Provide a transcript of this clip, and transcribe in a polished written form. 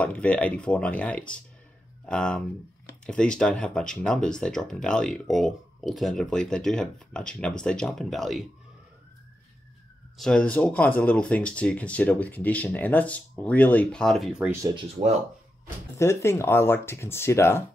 Gewehr 84 98s. If these don't have matching numbers, they drop in value, or alternatively, if they do have matching numbers, they jump in value. So there's all kinds of little things to consider with condition, and that's really part of your research as well. The third thing I like to consider